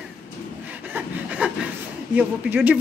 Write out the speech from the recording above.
E eu vou pedir o